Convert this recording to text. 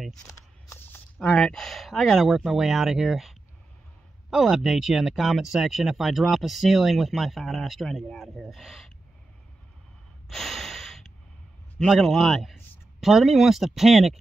All right, I got to work my way out of here. I'll update you in the comment section if I drop a ceiling with my fat ass trying to get out of here. I'm not going to lie. Part of me wants to panic.